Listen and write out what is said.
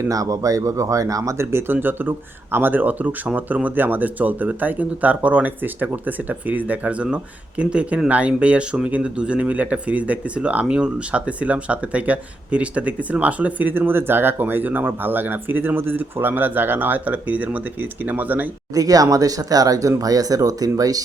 না বাবা, এভাবে হয় না, আমাদের বেতন যতটুকু আমাদের অতটুকু সামর্থ্যের মধ্যে আমাদের চলতে হবে। তাই কিন্তু তারপরও অনেক চেষ্টা করতেছে এটা ফ্রিজ দেখার জন্য। কিন্তু এখানে নাইম ভাই আর সুমি কিন্তু দুজনে মিলে একটা ফ্রিজ দেখতেছিল, আমিও সাথে ছিলাম, সাথে থেকে ফ্রিজটা দেখতেছিলাম। আসলে ফ্রিজের মধ্যে জায়গা কম, এই জন্য আমার ভালো লাগে না। ফ্রিজের মধ্যে যদি খোলামেলা জায়গা না হয় তাহলে ফ্রিজের মধ্যে ফ্রিজ কিনে মজা নাই। এদিকে আমাদের সাথে আর একজন ভাই আছে, রতিন ভাই।